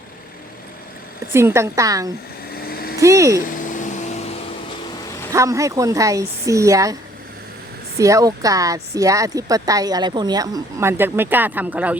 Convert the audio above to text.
สิ่งต่างๆ ที่ ทำให้คนไทยเสียโอกาสเสียอธิปไตยอะไรพวกนี้มันจะไม่กล้าทำกับเรา